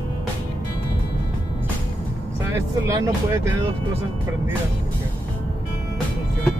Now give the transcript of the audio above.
O sea, este celular no puede tener dos cosas prendidas porque no funciona.